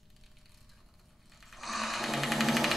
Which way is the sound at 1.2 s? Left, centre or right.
Centre.